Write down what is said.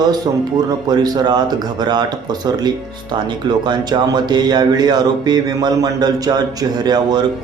संपूर्ण परिसरात घबराट पसरली. स्थानिक लोकांच्या मते यावेळी आरोपी विमल मंडलच्या चेहऱ्यावर